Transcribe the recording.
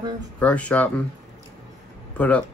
Grocery shopping. Put up.